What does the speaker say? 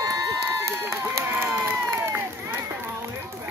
We have Micah Holland.